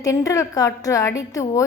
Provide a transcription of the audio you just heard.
தென்றல் காற்று அடித்து.